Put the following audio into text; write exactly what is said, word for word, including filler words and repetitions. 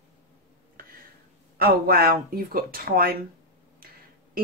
Oh wow, you've got time.